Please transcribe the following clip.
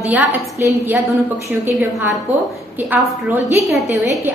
दिया, एक्सप्लेन किया दोनों पक्षियों के व्यवहार को कि आफ्टर ऑल, ये कहते हुए कि।